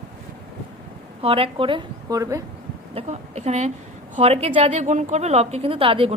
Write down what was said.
হর এক করে করবে। দেখো, এখানে হরকে যা দিয়ে গুণ করবে, লবকে কিন্তু তা দিয়ে গুণ।